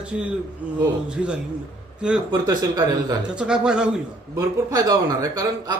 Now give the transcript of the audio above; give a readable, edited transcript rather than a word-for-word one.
हो. ही झाली ते अप्पर तहसील कार्यालय झाले. त्याचा काय फायदा होईल का? भरपूर फायदा होणार आहे, कारण.